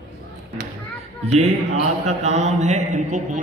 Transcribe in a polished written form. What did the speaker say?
ये आपका काम है इनको।